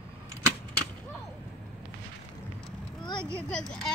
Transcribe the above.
Look at this.